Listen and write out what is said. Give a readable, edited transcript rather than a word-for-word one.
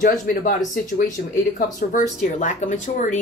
Judgment about a situation. Eight of Cups reversed here. Lack of maturity.